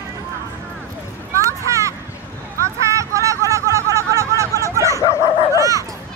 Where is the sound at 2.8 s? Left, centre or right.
Right.